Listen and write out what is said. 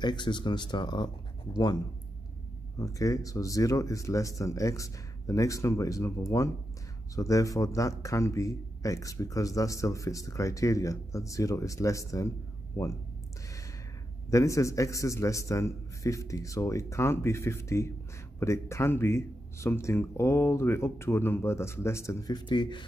X is going to start at 1. Okay, so 0 is less than x. The next number is number 1. So therefore that can be x, because that still fits the criteria that 0 is less than 1. Then it says x is less than 50. So it can't be 50, but it can be something all the way up to a number that's less than 50.